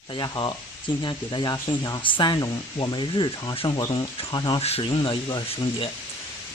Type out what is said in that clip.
大家好，今天给大家分享三种我们日常生活中常常使用的一个绳结。